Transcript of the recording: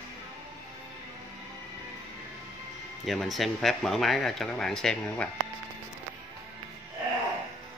Giờ mình xem phép mở máy ra cho các bạn xem nha các bạn.